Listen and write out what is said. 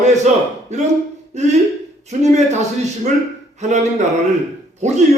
안에서 이런 이 주님의 다스리심을, 하나님 나라를 보기.